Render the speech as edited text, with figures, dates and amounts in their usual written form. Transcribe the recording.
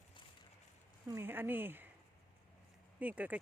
นี่ อันนี้ นี่ก็กระ